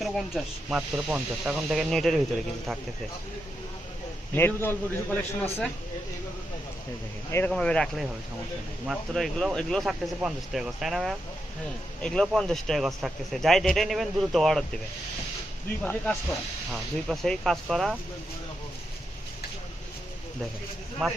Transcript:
50। মাত্র 50। এখন থেকে নেটের ভিতরে কিছু থাকতেছে। নেট অল্প কিছু কালেকশন আছে। এই দেখেন, এরকম ভাবে রাখলেই হবে, সমস্যা নাই। মাত্র এগুলো থাকতেছে 50 টাকা গজ, তাই না ভাইয়া? হ্যাঁ। এগুলো 50 টাকা গজ থাকতেছে। যাই যেটাই নেবেন দ্রুত অর্ডার দিবেন। দুই পাশে কাজ করা। হ্যাঁ, দুই পাশেই কাজ করা। দেখেন। মাত্র।